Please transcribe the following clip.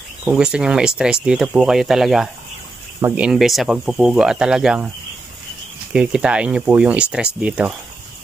Kung gusto niyo ma-stress, dito po kayo talaga mag-invest sa pagpupugo at talagang kikitain niyo po yung stress dito.